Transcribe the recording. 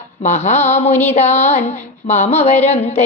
മഹാമുനിതാൻ മമ വരം.